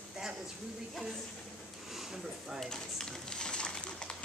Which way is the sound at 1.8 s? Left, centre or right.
Centre.